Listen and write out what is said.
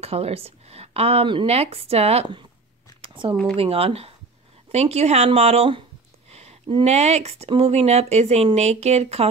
Colors. Next up, so moving on. Thank you, Handmodel. Next, moving up is a Naked